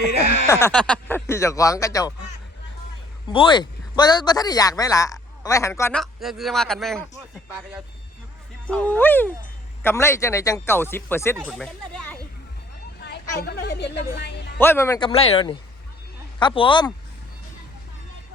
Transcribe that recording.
พี่เจ้าของก็เจ้า บุ้ยบ่ท่านได้อยากไหมล่ะไว้หันก่อนเนาะจะว่ากันไหม อุ้ยกำไรจังไหนจัง90%พุ่นไหม ไอ้ก็ไม่เห็นเลย โอ้ยมันกำไรแล้วนี่ ครับผม